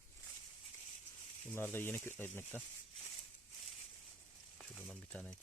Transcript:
Bunlar da yeni kökletmekte. Şuradan bir tane.